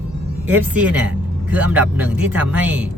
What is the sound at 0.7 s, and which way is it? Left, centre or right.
Speech, centre.